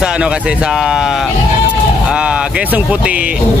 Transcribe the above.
Sa ano kasi sa Kesong Puti.